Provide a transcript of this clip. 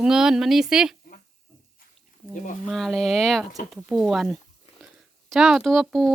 เงินมานี่สิ มาแล้ว เจ้าตัวป่วน เจ้าตัวป่